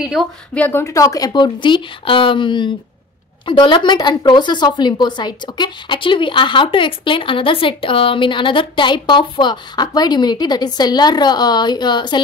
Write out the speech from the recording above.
Video we are going to talk about the development and process of lymphocytes. Okay, actually I have to explain another set, another type of acquired immunity, that is cellular